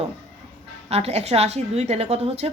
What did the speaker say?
180 2, তাহলে কত হচ্ছে?